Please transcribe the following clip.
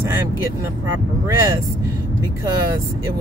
Time getting the proper rest because it